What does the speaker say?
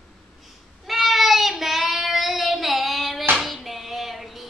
Merrily, merrily, merrily, merrily.